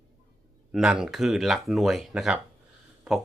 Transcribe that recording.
นั่นคือหลักหน่วยนะครับ